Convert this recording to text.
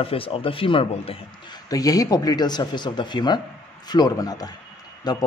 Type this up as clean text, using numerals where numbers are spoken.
Surface of the femur बोलते हैं। तो यही popliteal surface of the femur floor बनाता है। द।